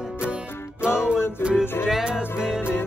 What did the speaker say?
Blowing through the jasmine.